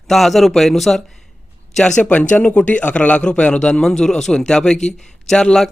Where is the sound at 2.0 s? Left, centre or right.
Left.